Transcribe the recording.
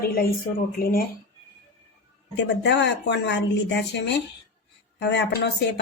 લઈશું રોટલીને. તે બધા કોન વારી લીધા છે મેં. હવે આપણો શેપ.